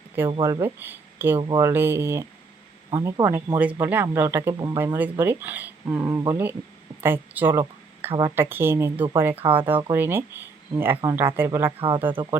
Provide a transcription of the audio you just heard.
কেউ বলবে, কেউ বলে অনেকে অনেক মরিচ বলে, আমরা ওটাকে বোম্বাই মরিচ বলি। তাই চলো খাবারটা খেয়ে নিই। দুপুরে খাওয়া দাওয়া করে নিই, এখন রাতের বেলা খাওয়া দাওয়া তো।